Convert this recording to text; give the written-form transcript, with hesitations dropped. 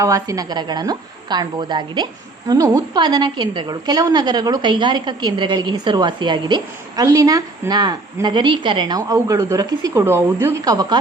ಪ್ರವಾಸಿ ನಗರಗಳನ್ನು ಕಾಣ್ಬೋದಾಗಿದೆ. ಇನ್ನು ಉತ್ಪಾದನಾ ಕೇಂದ್ರಗಳು. ಕೆಲವು ನಗರಗಳು ಕೈಗಾರಿಕಾ ಕೇಂದ್ರಗಳಿಗೆ ಹೆಸರುವಾಸಿಯಾಗಿದೆ. ಅಲ್ಲಿನ ನಗರೀಕರಣವು ಅವುಗಳು ದೊರಕಿಸಿಕೊಡುವ ಔದ್ಯೋಗಿಕ ಅವಕಾಶ.